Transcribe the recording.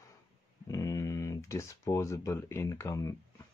Disposable income.